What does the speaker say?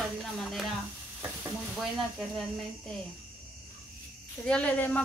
De una manera muy buena, que realmente que Dios le dé más.